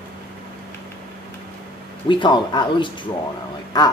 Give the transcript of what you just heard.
We can't at least draw now. Like, at